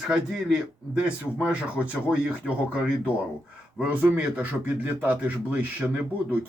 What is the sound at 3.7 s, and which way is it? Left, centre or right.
Speech, right.